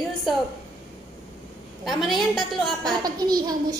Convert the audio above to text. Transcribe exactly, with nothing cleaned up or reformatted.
Yusuf. Tama na yan, tatlo, apat. Para pag inihaw mo.